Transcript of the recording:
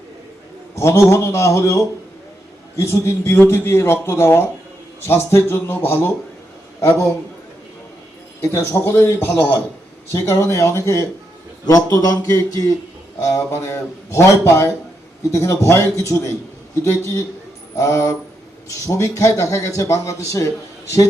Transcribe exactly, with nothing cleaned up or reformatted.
ঘন ঘন না হলেও কিছুদিন বিরতি দিয়ে রক্ত দেওয়া স্বাস্থ্যের জন্য ভালো এবং এটা সকলেরই ভালো হয়। সে কারণে অনেকে রক্তদানকে একটি আহ, মানে ভয় পায়, কিন্তু এখানে ভয়ের কিছু নেই। কিন্তু একটি আহ, সমীক্ষায় দেখা গেছে বাংলাদেশে সে।